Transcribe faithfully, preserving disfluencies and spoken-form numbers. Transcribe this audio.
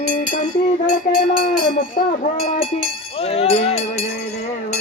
कंठी झळके माळ मुक्ता फळाची. जय देव जय देव.